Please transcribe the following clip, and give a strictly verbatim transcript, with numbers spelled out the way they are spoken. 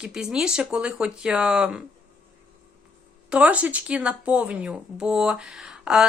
Пізніше, коли хоч е, трошечки наповню, бо е,